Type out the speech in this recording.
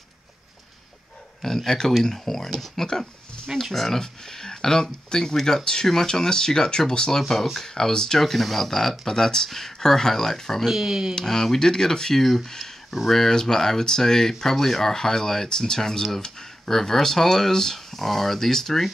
An Echoing Horn. Okay. Interesting. Fair enough. I don't think we got too much on this. She got triple Slowpoke. I was joking about that, but that's her highlight from it. Yeah. We did get a few rares, but I would say probably our highlights in terms of reverse holos are these three.